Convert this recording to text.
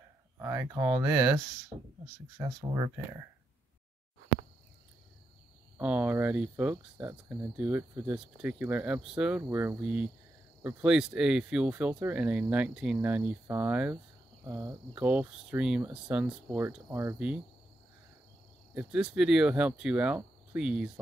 I call this a successful repair. Alrighty folks, that's going to do it for this particular episode where we replaced a fuel filter in a 1995 Gulfstream Sunsport RV. If this video helped you out, please